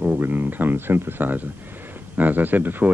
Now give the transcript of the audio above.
Organ come synthesizer. Now, as I said before,